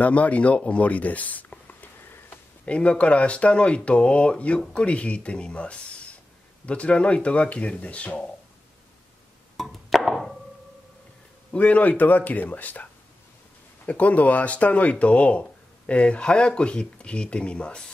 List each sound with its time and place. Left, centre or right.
0.0 s a sound: left
2.6 s speech: centre
9.6 s chop: centre
11.5 s speech: left
13.8 s speech: left